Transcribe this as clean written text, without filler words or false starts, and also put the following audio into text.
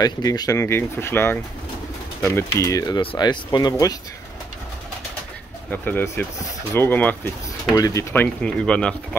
Weichen Gegenständen gegenzuschlagen, damit das Eis drunter bricht. Ich hatte das jetzt so gemacht, ich hole die Tränken über Nacht.